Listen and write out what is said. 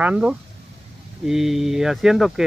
Y haciendo que